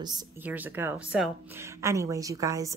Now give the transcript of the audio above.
Years ago. So anyways, you guys,